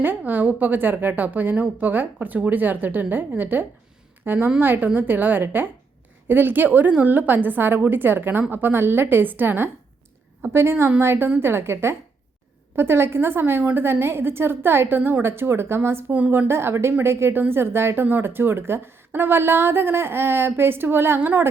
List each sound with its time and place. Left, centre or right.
0.0 s a woman's voice: right
10.4 s a woman's voice: right